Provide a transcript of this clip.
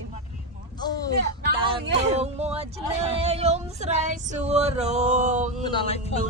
អូដើមដងមាត់ឆ្នេរយំស្រែកសួររង ដល់ហើយ។